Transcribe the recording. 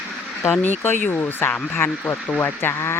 ตอนนี้ก็อยู่ 3,000 กว่าตัวจ้า